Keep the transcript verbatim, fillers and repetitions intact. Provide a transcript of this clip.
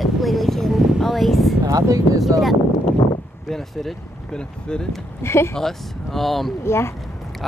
Hopefully we can always I think it's uh, benefited, benefited us. Um, yeah.